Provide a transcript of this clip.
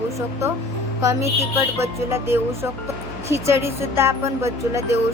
शकतो. कमी तिखट बच्चूला देऊ शकतो. खिचडीसुद्धा आपण बच्चूला देऊ.